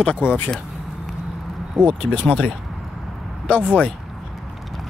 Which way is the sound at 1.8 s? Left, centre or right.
Right.